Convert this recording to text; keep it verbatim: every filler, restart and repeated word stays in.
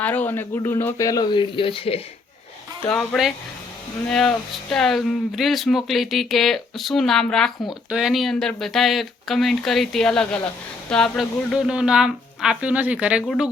મારો અને ગુડુનો પહેલો વિડીયો છે. તો આપણે રીલ્સ મોકલી હતી કે શું નામ રાખવું, તો એની અંદર બધાએ કમેન્ટ કરી હતી અલગ અલગ. તો આપણે ગુડુનું નામ આપ્યું નથી ઘરે. ગુડુ.